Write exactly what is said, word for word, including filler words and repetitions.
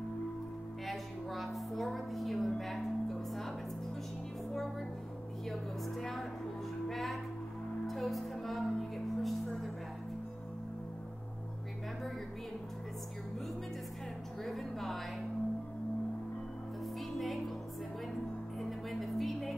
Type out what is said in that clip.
As you rock forward, the heel and back goes up. It's pushing you forward. The heel goes down, it pulls you back. Toes come up and you get pushed further back. Remember, you're being, it's, your movement is kind of driven by the feet and ankles. And when, and when the feet and ankles